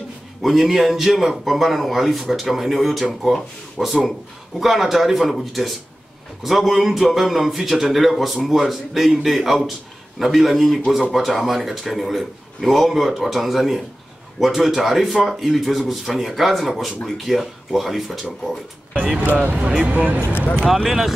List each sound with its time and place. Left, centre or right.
0.4 s a man's voice: centre
19.5 s speech: right
20.6 s a man's voice: centre